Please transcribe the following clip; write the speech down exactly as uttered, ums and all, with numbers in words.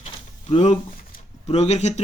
প্রয়োগ প্রয়োগের ক্ষেত্রে।